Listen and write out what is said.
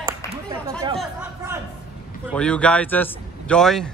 For you guys, just join.